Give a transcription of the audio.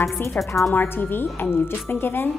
Lexi for Palomar TV, and you've just been given